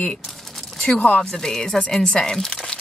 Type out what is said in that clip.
Eat two halves of these. That's insane.